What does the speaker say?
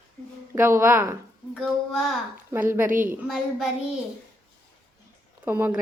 Guava. Guava. Mulberry. Mulberry.